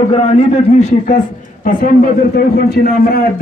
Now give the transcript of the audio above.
ګرانی د دوی شکست، قسم به درته وخورم چې نامراد.